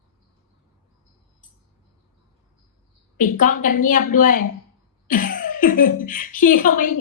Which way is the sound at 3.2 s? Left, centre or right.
Left.